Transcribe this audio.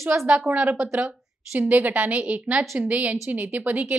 विश्वास दाखवणारं पत्र. शिंदे गटाने एकनाथ शिंदे यांची नेतेपदी केली.